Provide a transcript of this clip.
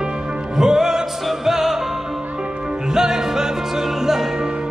Words about life after life.